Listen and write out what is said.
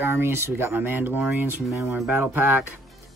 Armies. So we got my Mandalorians from the Mandalorian Battle Pack.